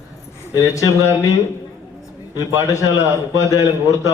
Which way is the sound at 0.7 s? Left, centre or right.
Left.